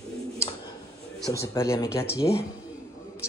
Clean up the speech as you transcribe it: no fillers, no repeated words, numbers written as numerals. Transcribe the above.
सबसे पहले हमें क्या चाहिए?